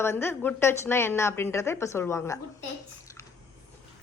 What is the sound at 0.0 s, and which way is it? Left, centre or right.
A woman's voice, centre.